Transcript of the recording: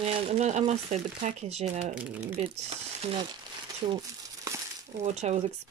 Yeah, I must say the packaging a bit not too what I was expecting.